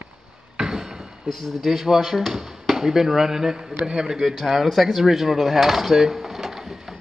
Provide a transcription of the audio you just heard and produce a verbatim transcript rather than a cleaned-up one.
This is the dishwasher. We've been running it. We've been having a good time. It looks like it's original to the house too.